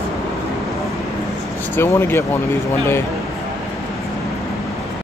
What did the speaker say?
Still want to get one of these one day.